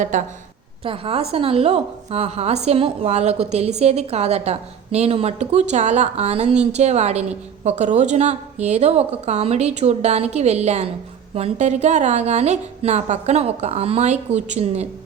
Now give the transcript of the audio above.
ప్రహసనాల్లో ఆ హాస్యము వాళ్ళకు తెలిసేది కాదట. నేను మట్టుకు చాలా ఆనందించేవాడిని. ఒక రోజున ఏదో ఒక కామెడీ చూడ్డానికి వెళ్ళాను. ఒంటరిగా రాగానే నా పక్కన ఒక అమ్మాయి కూర్చుంది.